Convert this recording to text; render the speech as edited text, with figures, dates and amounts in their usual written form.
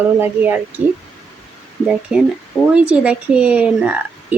লাগে আর কি। দেখেন ওই যে দেখেন।